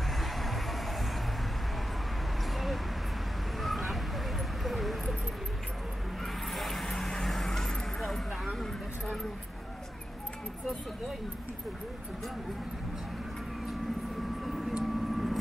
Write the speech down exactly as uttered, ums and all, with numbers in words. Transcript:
Za obranom, da šla na C S D in P K G, P D, ne.